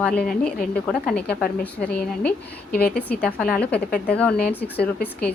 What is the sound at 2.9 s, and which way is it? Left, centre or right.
Speech, centre.